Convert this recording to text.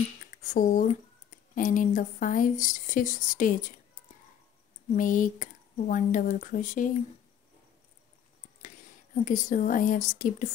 4, and in the fifth stitch make 1 double crochet. Okay, so I have skipped.